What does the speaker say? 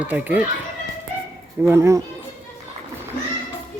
ഇവന്.